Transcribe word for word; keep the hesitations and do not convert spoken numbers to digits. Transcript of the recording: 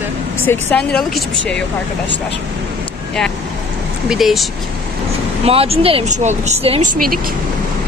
seksen liralık hiçbir şey yok arkadaşlar. Yani bir değişik. Macun denemiş olduk. Hiç denemiş miydik?